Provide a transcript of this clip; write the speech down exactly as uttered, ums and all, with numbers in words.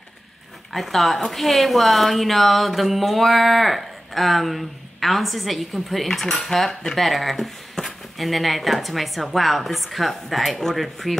I thought, okay, well, you know, the more um, ounces that you can put into a cup, the better. And then I thought to myself, wow, this cup that I ordered previously.